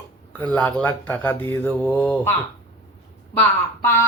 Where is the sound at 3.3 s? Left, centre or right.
Centre.